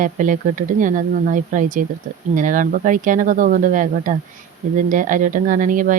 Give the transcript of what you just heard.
വേപ്പിലൊക്കെ ഇട്ടിട്ട് ഞാനത് നന്നായി ഫ്രൈ ചെയ്തെടുത്തു. ഇങ്ങനെ കാണുമ്പോൾ കഴിക്കാനൊക്കെ തോന്നുന്നുണ്ട് വേഗം കേട്ടോ. ഇതിന്റെ അരിവട്ടം കാണുകയാണെങ്കിൽ.